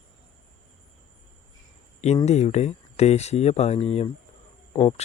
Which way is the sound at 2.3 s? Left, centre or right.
Left.